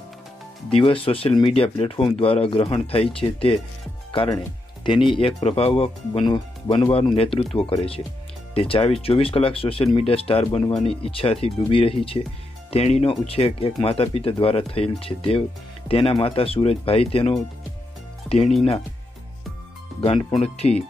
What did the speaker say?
દિવસ social media platform દ્વારા ગ્રહણ થાય છે, તે કારણે તેની એક પ્રભાવક બનવાનું નેતૃત્વ કરે છે. તે 24 કલાક social media star બનવાની ઈચ્છાથી ડૂબી રહી છે. તેણીનો ઉછેર એક માતા પિતા દ્વારા થયેલ છે. તેના માતા સૂરજ ભાઈ તેણીના ગાંડપણથી.